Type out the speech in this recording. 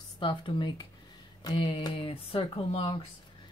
Stuff to make circle marks.